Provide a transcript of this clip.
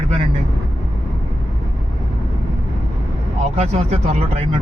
నడిపానండి. అవకాశం వస్తే త్వరలో ట్రైన్.